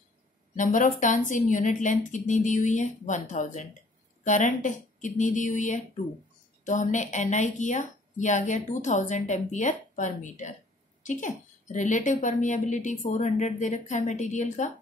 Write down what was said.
Number of turns in unit length कितनी दी हुई है? 1000। करंट कितनी दी हुई है? 2। तो हमने NI किया, ये आ गया 2000 एम्पियर पर मीटर। ठीक है, रिलेटिव परमिएबिलिटी 400 दे रखा है मटेरियल का।